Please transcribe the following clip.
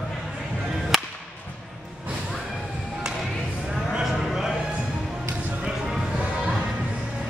Freshman, right? Freshman?